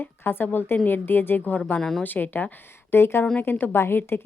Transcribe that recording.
খাঁচা বলতে নেট দিয়ে যে ঘর বানানো সেটা। তো এই কারণে কিন্তু বাহির থেকে।